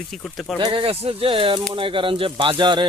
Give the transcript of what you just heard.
বিক্রি করতে পারবো? দেখা গেছে যে মনে করেন যে বাজারে।